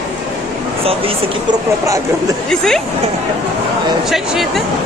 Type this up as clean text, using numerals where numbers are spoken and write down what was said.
Só vi isso aqui por propaganda. Isso aí? É. Cheio de gente, né?